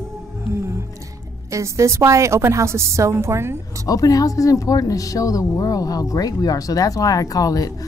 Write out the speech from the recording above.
Is this why open house is so important? Open house is important to show the world how great we are. So that's why I call it